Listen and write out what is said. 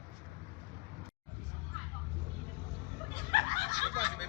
(no speech)